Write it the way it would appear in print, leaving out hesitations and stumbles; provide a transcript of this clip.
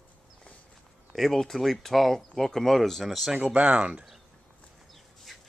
Able to leap tall locomotives in a single bound.